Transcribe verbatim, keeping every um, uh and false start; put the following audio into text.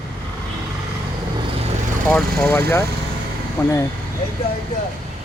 খড় পাওয়া যায়, মানে।